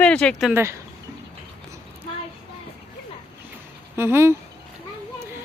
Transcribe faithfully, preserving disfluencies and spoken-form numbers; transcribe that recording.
Verecektin de. Hı hı.